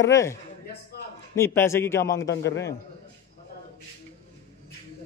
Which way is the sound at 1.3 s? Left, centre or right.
Centre.